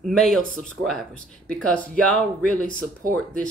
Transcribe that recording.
male subscribers, because y'all really support this.